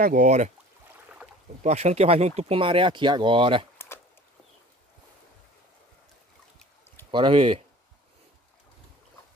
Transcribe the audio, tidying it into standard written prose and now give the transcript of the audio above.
Agora. Eu tô achando que vai vir um tucunaré aqui agora. Bora ver.